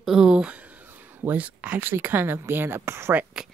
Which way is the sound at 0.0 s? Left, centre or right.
Centre.